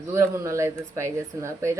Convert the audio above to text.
దూరం ఉన్న వాళ్ళు అయితే స్పై చేస్తున్నారు. పేజ్.